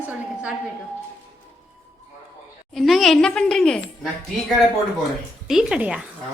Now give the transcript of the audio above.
சொல்லுங்க, சாப்பிட்டு போயிட்டு. என்னங்க, என்ன பண்றீங்க? நான் டீ கடை போட்டு போறேன். டீ கடையா?